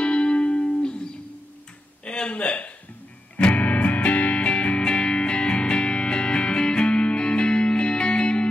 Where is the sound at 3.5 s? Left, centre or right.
Left.